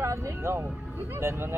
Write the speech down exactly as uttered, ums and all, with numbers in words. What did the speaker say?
No. Then when